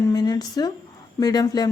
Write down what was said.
Minutes medium flame.